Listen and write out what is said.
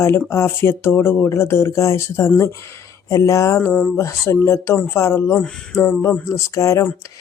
ആഫിയത്തോടു കൂടിയുള്ള ദീർഘായുസ് തന്ന് എല്ലാ നോമ്പ് സുന്നത്തും ഫർളും നോമ്പും നിസ്കാരവും.